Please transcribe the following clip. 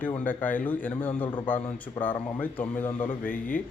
ఉండే కాయలు 800 రూపాయల నుంచి ప్రారంభమై 900, 1000.